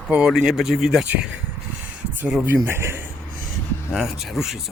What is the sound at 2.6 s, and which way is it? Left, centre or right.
Speech, right.